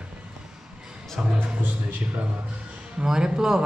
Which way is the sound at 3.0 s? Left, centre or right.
Centre.